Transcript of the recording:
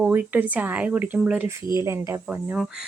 പോയിട്ടൊരു ചായ കുടിക്കുമ്പോഴൊരു ഫീൽ, എന്റെ പൊന്നോ.